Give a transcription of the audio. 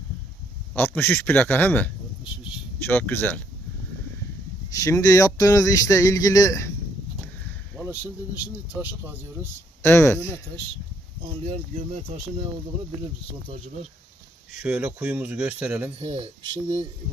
63 plaka he mi? 63. Çok güzel. Şimdi yaptığınız işle ilgili Valla şimdi biz şimdi taşı kazıyoruz. Evet. Göme taş. Anlayan göme taşı ne olduğunu bilir sontacılar. Şöyle kuyumuzu gösterelim. He, şimdi.